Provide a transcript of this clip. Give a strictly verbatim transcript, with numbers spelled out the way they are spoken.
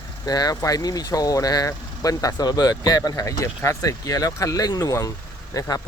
นะฮะไฟไม่มีโชว์นะฮะเบิ้ลตัดสระเบิดแก้ปัญหาเหยียบคลัตช์ใส่เกียร์แล้วคันเร่งหน่วงนะครับ